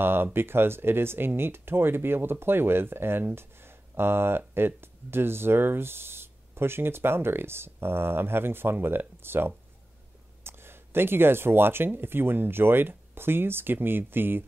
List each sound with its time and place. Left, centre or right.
0.0 s speech: right